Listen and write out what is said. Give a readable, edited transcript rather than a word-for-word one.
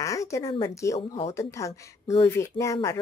Cho nên mình chỉ ủng hộ tinh thần người Việt Nam mà.